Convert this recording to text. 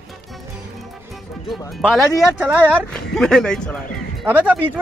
बालाजी यार चला यार। मैं नहीं चला रहा। अबे तो बीच में।